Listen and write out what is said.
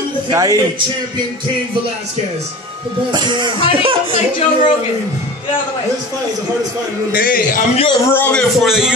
Caín. Champion Cain Velasquez. The best, yeah. Honey, you look like Joe Rogan. Get out of the way. This fight is the hardest fight I've ever Hey, I'm your Rogan for the